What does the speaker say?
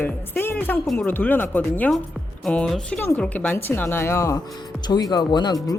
세일 상품으로 돌려놨거든요. 수량 그렇게 많진 않아요. 저희가 워낙